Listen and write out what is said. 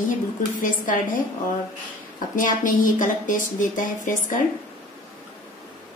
है, बिल्कुल fresh curd है और अपने आप में ही एक अलग टेस्ट देता है फ्रेश कर्ड।